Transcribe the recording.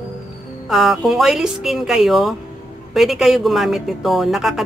Kung oily skin kayo, pwede kayo gumamit nito.